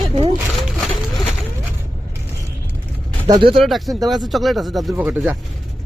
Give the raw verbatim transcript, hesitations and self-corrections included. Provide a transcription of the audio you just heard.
দাদু তোরা ডাকছেন, তার কাছে চকলেট আছে দাদুর পকেটে, যা।